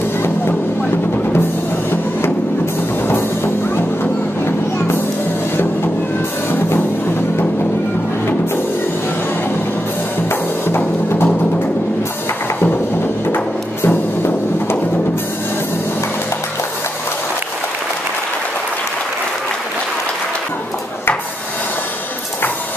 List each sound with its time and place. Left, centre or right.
3.1 s music: left
10.7 s music: left
13.8 s music: left